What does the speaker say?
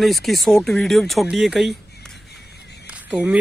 इसकी short video भी छोड़ी है कई, तो उम्मीद।